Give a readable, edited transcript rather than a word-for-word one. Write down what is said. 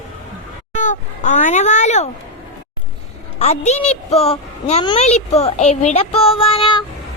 ആനവാലോ? അതിനിപ്പോ നമ്മളിപ്പോ എവിടെ പോവാനാ?